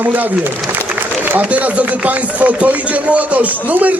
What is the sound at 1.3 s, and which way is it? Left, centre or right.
Speech, right.